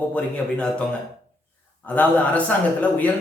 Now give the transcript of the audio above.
போறீங்க அப்படின்னு அர்த்தங்க. அதாவது அரசாங்கத்தில் உயர்ந்த